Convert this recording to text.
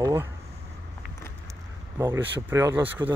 Ovo. Mogli su pri odlasku da